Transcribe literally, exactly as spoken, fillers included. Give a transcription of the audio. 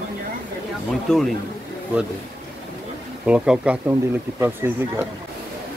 Muito lindo. Dele. Vou colocar o cartão dele aqui para vocês ligarem.